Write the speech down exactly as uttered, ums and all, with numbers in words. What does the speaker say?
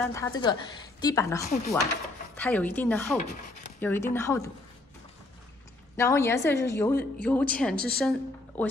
但它这个地板的厚度啊，它有一定的厚度，有一定的厚度。然后颜色是由由浅至深。我。